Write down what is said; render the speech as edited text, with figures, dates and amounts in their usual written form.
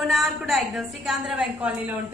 Konark diagnostic Andhra bank కాలనీలో ఉంటుంది.